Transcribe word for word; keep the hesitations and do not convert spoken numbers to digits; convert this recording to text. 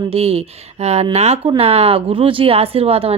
ఉంది. నాకు నా గురూజీ ఆశీర్వాదం.